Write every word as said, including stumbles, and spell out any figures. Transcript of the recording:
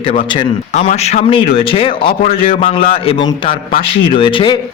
দেখতে পাচ্ছেন। আমার সামনেই রয়েছে অপরাজেয় বাংলা এবং তার পাশেই রয়েছে।